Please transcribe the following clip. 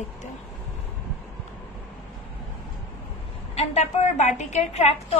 দেখতে। এন্ড তারপর বাটিকের ক্র্যাক তো।